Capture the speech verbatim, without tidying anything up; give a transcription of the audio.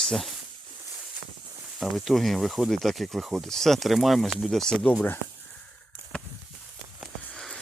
А в итоге виходить так, як виходить. Все, тримаємось, буде все добре.